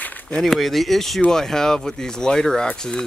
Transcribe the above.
Anyway, the issue I have with these lighter axes